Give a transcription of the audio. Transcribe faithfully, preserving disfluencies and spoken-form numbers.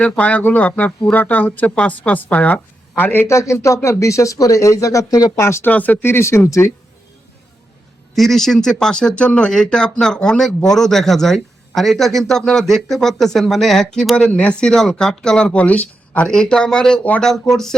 পায়াগুলো আপনার পুরাটা হচ্ছে পাঁচ পাঁচ পায়া। আর এটা কিন্তু আপনার বিশেষ করে এই জায়গার থেকে পাঁচটা আছে তিরিশ ইঞ্চি, তিরিশ ইঞ্চি পাশের জন্য এটা আপনার অনেক বড় দেখা যায়। আর এটা কিন্তু আপনারা দেখতে পাচ্তেছেন মানে একেবারে ন্যাচারাল কাঠ কালার পলিশ। আর এটা আমারে অর্ডার করছে।